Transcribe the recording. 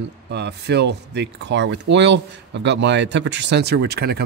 Fill the car with oil. I've got my temperature sensor, which kind of comes